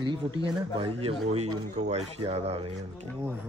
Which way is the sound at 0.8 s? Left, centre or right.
Right.